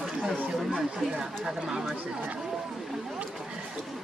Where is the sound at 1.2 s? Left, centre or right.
Centre.